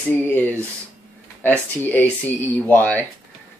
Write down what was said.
Is Stacey.